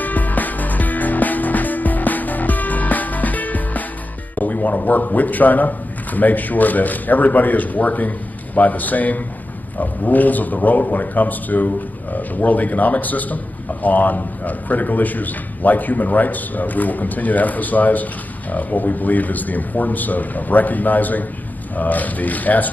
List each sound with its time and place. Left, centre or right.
0.0 s music: left
4.4 s a man's voice: left